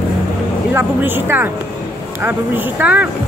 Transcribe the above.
La pubblicità. La pubblicità.